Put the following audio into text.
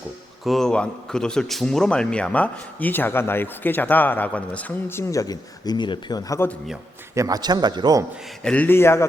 그 옷을 줌으로 말미암아 이 자가 나의 후계자다라고 하는 건 상징적인 의미를 표현하거든요. 예, 마찬가지로 엘리야가